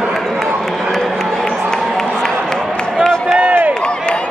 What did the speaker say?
Go, Dave!